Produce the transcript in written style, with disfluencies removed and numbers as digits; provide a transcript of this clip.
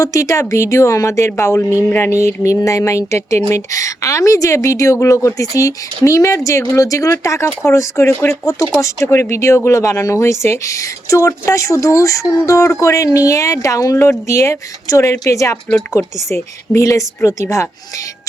প্রতিটা ভিডিও আমাদের বাউল মিম রানীর, মিম নাইমা এন্টারটেনমেন্ট, আমি যে ভিডিওগুলো করতেছি, মিমের যেগুলো যেগুলো টাকা খরচ করে করে কত কষ্ট করে ভিডিওগুলো বানানো হয়েছে, চোরটা শুধু সুন্দর করে নিয়ে ডাউনলোড দিয়ে চোরের পেজে আপলোড করতেছে ভিলেজ প্রতিভা।